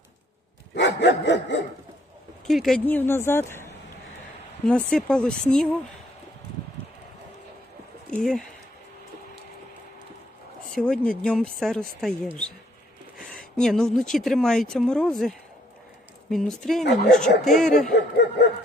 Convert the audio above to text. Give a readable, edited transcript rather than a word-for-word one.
Кілька днів назад насипало снігу, і сьогодні днем все розтає вже. Ні, ну вночі тримаються морози. -3, -4.